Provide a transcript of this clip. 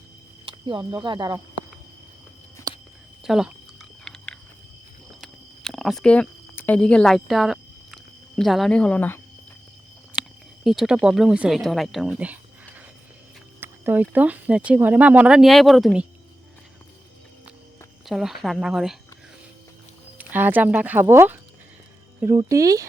কি অন্ধকার, দাঁড়াও চলো। আজকে এদিকে লাইটটা আর জ্বালানি হলো না, কিছুটা প্রবলেম হয়েছে হয়তো লাইটটার মধ্যে। তো এই তো যাচ্ছি ঘরে। মা মনাটা নিয়ে পড়ো তুমি, চলো রান্নাঘরে। আজ আমরা খাবো রুটি।